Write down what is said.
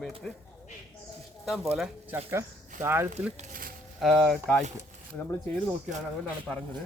സമയത്ത് ഇഷ്ടം പോലെ ചക്ക താഴത്തിൽ കായ്ക്കും. നമ്മൾ ചെയ്ത് നോക്കിയാണ്, അതുകൊണ്ടാണ് പറഞ്ഞത്.